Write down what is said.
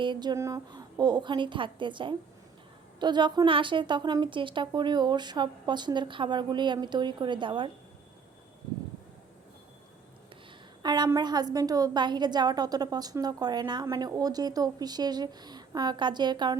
এর জন্য ও ওখানেই থাকতে চায়। তো যখন আসে তখন আমি চেষ্টা করি ওর সব পছন্দের খাবারগুলোই আমি তৈরি করে দেওয়ার। আর আমার হাজব্যান্ডও বাইরে যাওয়াটা অতটা পছন্দ করে না, মানে ও যেহেতু অফিসের কাজের কারণে।